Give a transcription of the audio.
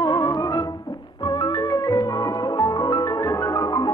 (no speech)